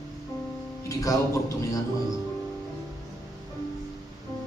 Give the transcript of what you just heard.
Y que cada oportunidad nueva.